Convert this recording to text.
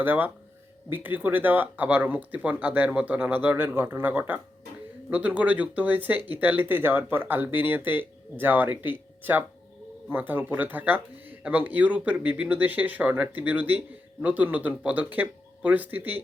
দেওয়া, বিক্রি করে দেওয়া, আবারও মুক্তিপণ আদায়ের মতো নানা ধরনের ঘটনা ঘটা। নতুন করে যুক্ত হয়েছে ইতালিতে যাওয়ার পর আলবেনিয়াতে যাওয়ার একটি চাপ মাথার উপরে থাকা এবং ইউরোপের বিভিন্ন দেশে শরণার্থী বিরোধী নতুন নতুন পদক্ষেপ। পরিস্থিতি।